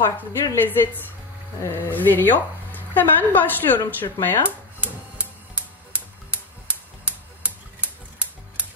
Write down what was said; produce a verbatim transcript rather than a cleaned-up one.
Farklı bir lezzet veriyor. Hemen başlıyorum çırpmaya.